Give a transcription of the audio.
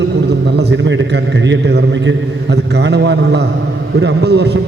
കൂടുതൽ നല്ല സിനിമ എടുക്കാൻ കഴിയട്ടെ ധർമ്മയ്ക്ക്. അത് കാണുവാനുള്ള ഒരു 50 വർഷം.